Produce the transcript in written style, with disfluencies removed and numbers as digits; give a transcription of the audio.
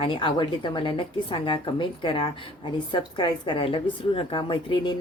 आणि आवडली तर मला नक्की सांगा, कमेंट करा आणि सबस्क्राईब करायला विसरू नका मैत्रिणींना.